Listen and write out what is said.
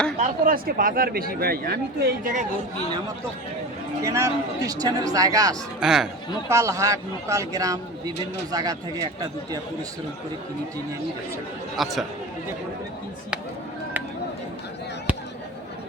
তারপর আজকে বাজার বেশি ভাই। আমি তো এই জায়গায় গরু কিনি, আমার তো কেনার প্রতিষ্ঠানের জায়গা আছে। লোকাল হাট, লোকাল গ্রাম, বিভিন্ন জায়গা থেকে একটা দুটা পরিশ্রম করে কিনে টিনে আনি ব্যবসা করি। এই যে গরুগুলো কিনছি।